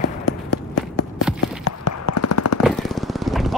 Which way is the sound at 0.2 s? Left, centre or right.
Left.